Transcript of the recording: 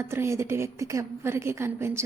మాత్రం ఎదుటి వ్యక్తికి ఎవ్వరికీ కనిపించదు.